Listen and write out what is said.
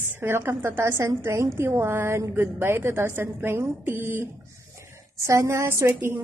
Welcome 2021. Goodbye 2020. Sana swertihin.